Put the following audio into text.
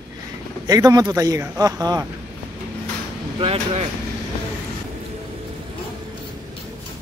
एकदम मत बताइएगा। हाँ। Try try.